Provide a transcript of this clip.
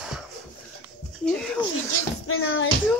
No. She just spin on.